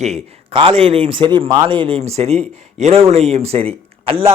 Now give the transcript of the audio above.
காலையிலையும் சரி, மாலையிலையும் சரி, இரவுலையும் சரி, அல்லாஹ்.